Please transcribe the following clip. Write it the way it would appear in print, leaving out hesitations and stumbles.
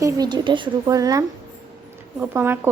এই ভিডিওটা শুরু করলাম। গোপু আমার।